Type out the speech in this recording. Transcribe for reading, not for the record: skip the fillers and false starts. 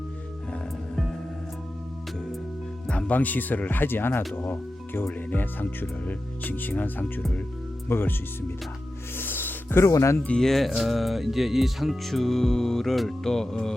그 난방 시설을 하지 않아도 겨울 내내 상추를, 싱싱한 상추를 먹을 수 있습니다. 그러고 난 뒤에 이제 이 상추를 또